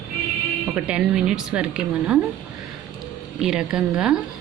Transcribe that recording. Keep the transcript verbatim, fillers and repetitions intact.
ఒక ten minutes వరకు మనం ఈ రకంగా.